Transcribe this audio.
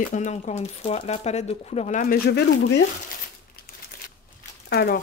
Et on a encore une fois la palette de couleurs là, mais je vais l'ouvrir. Alors,